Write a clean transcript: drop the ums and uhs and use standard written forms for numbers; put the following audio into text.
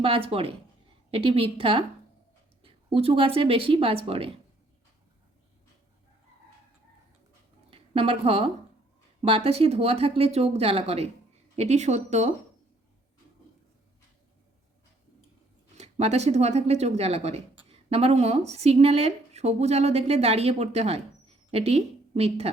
বাজ পড়ে, এটি মিথ্যা। উঁচু গাছে বেশি বাজ পড়ে। নাম্বার ঘ, বাতাসে ধোঁয়া থাকলে চোখ জ্বালা করে, এটি সত্য। বাতাসে ধোঁয়া থাকলে চোখ জ্বালা করে। নাম্বার ঙ, সিগন্যালের সবুজ আলো দেখলে দাঁড়িয়ে পড়তে হয়, এটি মিথ্যা।